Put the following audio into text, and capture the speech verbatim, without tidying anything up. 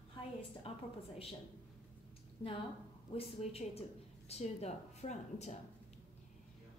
Highest upper position. Now we switch it to the front.